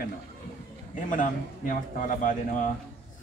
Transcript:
කරනවා. එහෙමනම් මේ අවස්ථාව ලබා දෙනවා.